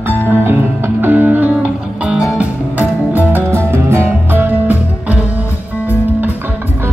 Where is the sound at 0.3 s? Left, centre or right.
Right; by 2.4 s centre.